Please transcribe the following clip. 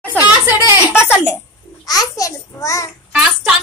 காசு எடு. இப்ப சொல்லு. காசு.